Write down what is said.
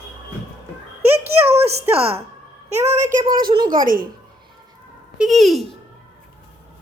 এ কি অবস্থা? এভাবে কে পড়াশুনো করে? কি?